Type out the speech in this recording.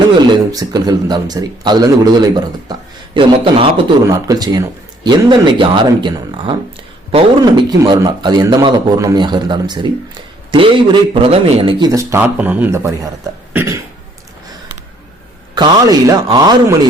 விலங்குகள் எதுவும் சிக்கல்கள் இருந்தாலும் சரி, அதுலேருந்து விடுதலை பெறதுக்கு தான். இதை மொத்தம் 41 நாட்கள் செய்யணும். எந்த அன்னைக்கு ஆரம்பிக்கணும்னா பௌர்ணமிக்கு மறுநாள், அது எந்த மாத பௌர்ணமியாக இருந்தாலும் சரி, தேய்பிறை பிரதமை அன்னைக்கு இதை ஸ்டார்ட் பண்ணணும். இந்த பரிகாரத்தை காலையில 6 மணி.